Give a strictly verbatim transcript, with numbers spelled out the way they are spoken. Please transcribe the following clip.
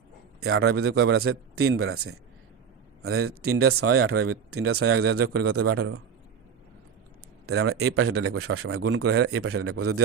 এই আঠারোর ভিতরে কয়বার আছে? তিনবার আছে। মানে তিনটা ছয় আঠারো, তিনটা ছয় এক জায়গায় যোগ করে কত হবে? আঠারো। তাহলে আমরা এই পাশেটা লিখবো সবসময়, গুণ করে এই পাশেটা লিখবো। যদি।